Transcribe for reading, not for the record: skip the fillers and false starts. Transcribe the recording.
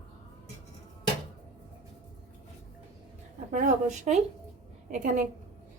আপনারা অবশ্যই এখানে।